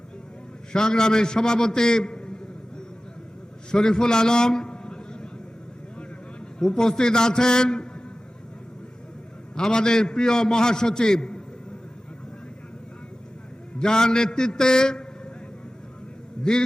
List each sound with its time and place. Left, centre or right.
0.7 s a man's voice: left
3.7 s a sound: left
6.6 s a man's voice: left
9.6 s a man's voice: left
13.7 s a man's voice: left
16.4 s a man's voice: left